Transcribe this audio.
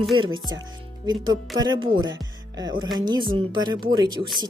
Вирветься, він переборе організм, переборить усі.